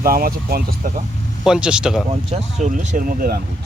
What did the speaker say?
দাম আছে 50 টাকা। 50 টাকা। 50-40 এর মধ্যে রান করছে।